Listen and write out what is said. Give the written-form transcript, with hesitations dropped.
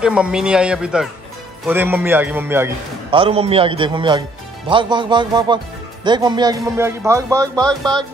Mummy नहीं आई अभी तक। और मम्मी आ गई, मम्मी आ गई, आरू मम्मी आ गई, देख मम्मी आ गई, भाग भाग भाग भाग भाग, देख मम्मी आ गई, मम्मी आ गई, भाग भाग भाग भाग।